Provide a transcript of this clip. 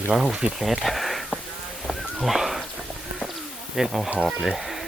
160 เมตร โอ้ เล่นเอาหอบเลย